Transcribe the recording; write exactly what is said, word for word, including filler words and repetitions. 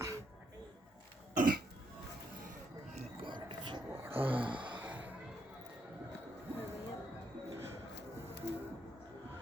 वाडा.